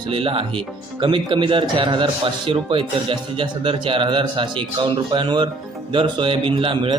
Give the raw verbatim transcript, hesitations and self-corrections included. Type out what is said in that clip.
पोहोचलेला आहे. कमीत कमी दर चार हजार पाचशे रुपये तर जास्तीत जास्त दर चार हजार सहाशे एकावन्न रुपयांवर दर सोयाबीनला मिळत.